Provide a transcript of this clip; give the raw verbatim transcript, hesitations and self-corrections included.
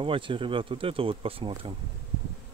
Давайте, ребят, вот это вот посмотрим.